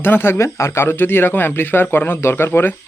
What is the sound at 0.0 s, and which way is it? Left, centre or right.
A man's voice, left.